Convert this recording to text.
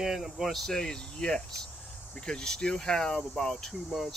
I'm going to say is yes, because you still have about 2 months.